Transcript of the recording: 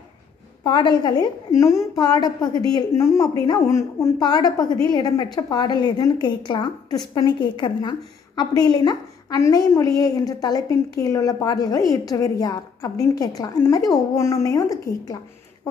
பாடல்களில் நும் பாடப்பகுதியில், நும் அப்படின்னா உன், உன் பாடப்பகுதியில் இடம்பெற்ற பாடல் எதுன்னு கேட்கலாம், ட்விஸ்ட் பண்ணி கேட்கறதுனா. அப்படி இல்லைன்னா அன்னை மொழியே என்ற தலைப்பின் கீழ் உள்ள பாடல்களை இயற்றவர் யார் அப்படின்னு கேட்கலாம். இந்த மாதிரி ஒவ்வொன்றுமே வந்து கேட்கலாம்.